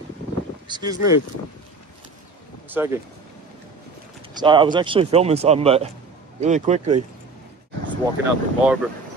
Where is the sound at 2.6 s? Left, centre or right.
Centre.